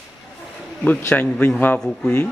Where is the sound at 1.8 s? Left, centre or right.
Centre.